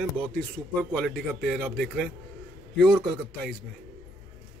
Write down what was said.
बहुत ही super quality का pair आप देख रहे हैं, प्योर कलकत्ता इसमें।